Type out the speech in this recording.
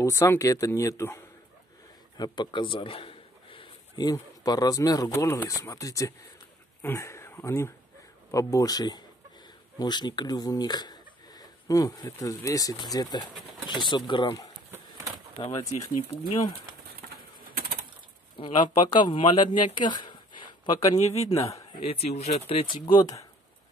У самки это нету. Я показал. И по размеру головы, смотрите, они побольше. Мощный клюв у них. Ну, это весит где-то 600 грамм. Давайте их не пугнем. А пока в молодняках, пока не видно, эти уже третий год.